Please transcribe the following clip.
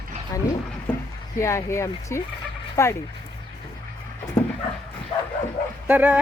आणि ही आहे आमची पाडी. तर.